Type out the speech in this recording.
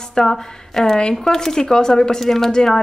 Pasta, in qualsiasi cosa vi possiate immaginare.